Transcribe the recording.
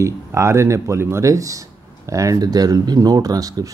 RNA polymerase and there will be no transcription.